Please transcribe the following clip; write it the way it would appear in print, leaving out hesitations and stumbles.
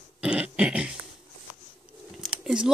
Is.